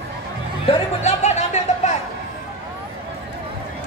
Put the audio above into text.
2008 ambil tempat.